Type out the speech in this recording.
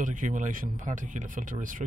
Accumulation, particulate filter restrictions.